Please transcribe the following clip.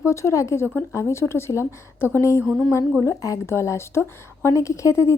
বছর আগে যখন আমি ছোট ছিলাম তখন এই হনুমানগুলো একদল আসতো, অনেকে খেতে দিত।